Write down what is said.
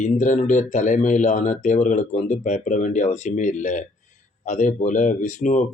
இந்திரனுடைய தலைமையிலான தேவர்களுக்கு வந்து பயப்பட வேண்டிய அவசியமே இல்லை. அதே போல் விஷ்ணுவை.